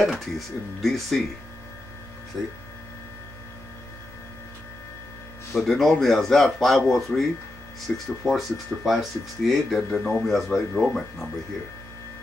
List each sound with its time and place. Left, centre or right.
0.0 s speech: centre
2.3 s speech: centre
5.5 s speech: centre
7.9 s speech: centre
8.3 s speech: centre